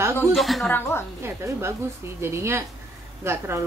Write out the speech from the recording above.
Bagus. Nonjokin orang doang. Ya, tapi bagus sih, jadinya nggak terlalu.